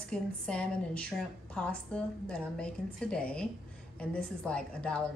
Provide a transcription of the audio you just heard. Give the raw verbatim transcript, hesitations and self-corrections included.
Salmon and shrimp pasta that I'm making today. And this is like a dollar.